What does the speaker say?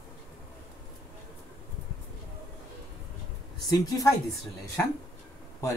Simplify this relation, where